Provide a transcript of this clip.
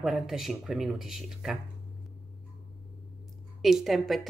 45 minuti circa. Il tempo è